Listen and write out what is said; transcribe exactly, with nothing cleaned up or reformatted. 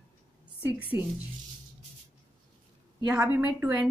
Six inch. यहाँ भी मैं टू एंड।